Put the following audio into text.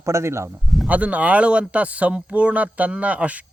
ಪಡೋದಿಲ್ಲ ಅವನು. ಅದನ್ನು ಆಳುವಂಥ ಸಂಪೂರ್ಣ ತನ್ನ ಅಷ್ಟು.